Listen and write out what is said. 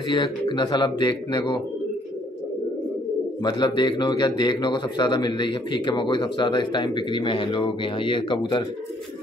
ये नस्ल अब देखने को, मतलब देखने को क्या, देखने को सबसे ज़्यादा मिल रही है। फीके मकोई सबसे ज़्यादा इस टाइम बिक्री में है लोगों के यहाँ। ये कबूतर।